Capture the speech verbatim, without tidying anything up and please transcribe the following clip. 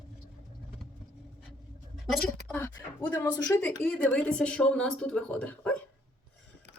Будемо сушити і дивитися, що в нас тут виходить. Ой.